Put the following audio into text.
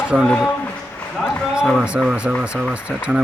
Round ಇದು. ಸವಾ ಸವಾ ಸವಾ ಸವಾ, ಚೆನ್ನಾಗಿ.